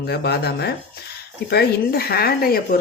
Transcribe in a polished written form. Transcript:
பாதாமை. இப்போ இந்த ஹேர் டையை.